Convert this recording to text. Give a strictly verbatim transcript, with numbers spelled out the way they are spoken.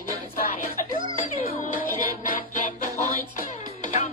You can spot it. They did not get the point.